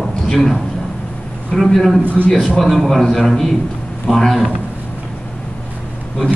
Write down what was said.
부정을 합니다. 그러면은 거기에 속아 넘어가는 사람이 많아요.